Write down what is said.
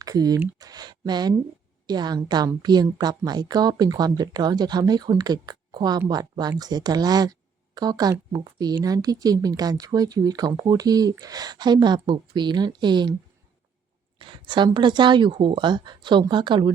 ขืน แม้นอย่างต่ำเพียงปรับไหมก็เป็นความเดือดร้อนจะทำให้คนเกิดความหวาดหวั่นเสียแต่แรก ก็การปลูกฝีนั้นที่จริงเป็นการช่วยชีวิตของผู้ที่ให้มาปลูกฝีนั่นเอง ซ้ำพระเจ้าอยู่หัวทรงพระกรุ